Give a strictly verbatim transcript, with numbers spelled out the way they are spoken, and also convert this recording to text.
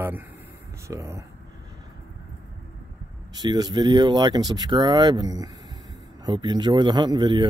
So, see this video, like and subscribe, and hope you enjoy the hunting video.